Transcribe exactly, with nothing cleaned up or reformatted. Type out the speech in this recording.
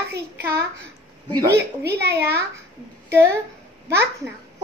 Wilaya. Wilaya de Batna.